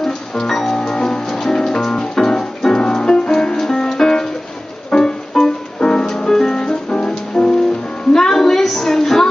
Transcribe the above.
Now listen.